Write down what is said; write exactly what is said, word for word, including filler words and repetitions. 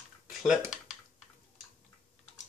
Clip.